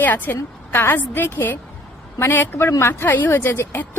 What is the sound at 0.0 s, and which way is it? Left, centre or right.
A woman's voice, left.